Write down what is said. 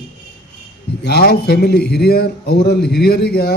ಯಾವ ಫ್ಯಾಮಿಲಿ ಹಿರಿಯರ್ ಅವರಲ್ಲಿ ಹಿರಿಯರಿಗೆ.